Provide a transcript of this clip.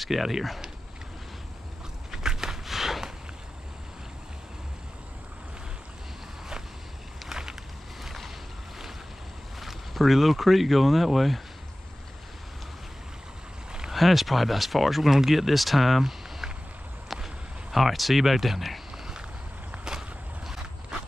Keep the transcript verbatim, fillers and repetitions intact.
Let's get out of here. Pretty little creek going that way. That's probably about as far as we're gonna get this time. All right, see you back down there.